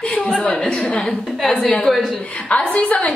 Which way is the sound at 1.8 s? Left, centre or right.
Centre.